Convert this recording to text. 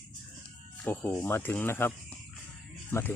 โอ้โห มาถึงนะครับ มาถึง